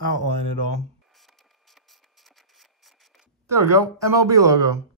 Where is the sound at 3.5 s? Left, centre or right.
Centre.